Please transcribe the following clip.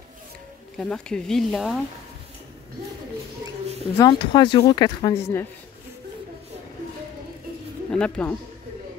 La marque Villa, 23,99 €. Il y en a plein.